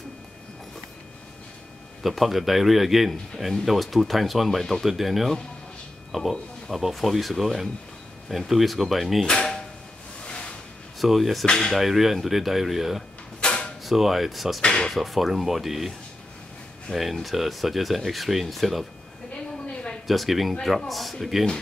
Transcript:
The pug got diarrhea again, and that was two times, one by Dr. Daniel about 4 weeks ago and 2 weeks ago by me. So yesterday diarrhea and today diarrhea. So I suspect it was a foreign body and suggest an X-ray instead of just giving drugs again.